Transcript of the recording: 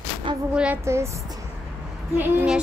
A w ogóle to jest.